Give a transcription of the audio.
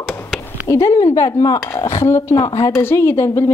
إذا من بعد ما خلطنا هذا جيدا.